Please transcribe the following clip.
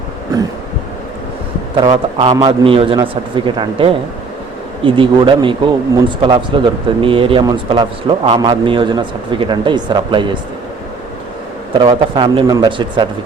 తర్వాత ఆమ్ ఆద్మీ యోజన సర్టిఫికేట్ అంటే ఇది కూడా మీకు మున్సిపల్ ఆఫీస్లో దొరుకుతుంది. మీ ఏరియా మున్సిపల్ ఆఫీస్లో ఆమ్ ఆద్మీ యోజన సర్టిఫికేట్ అంటే ఇస్తారు అప్లై చేస్తే. తర్వాత family membership certificate.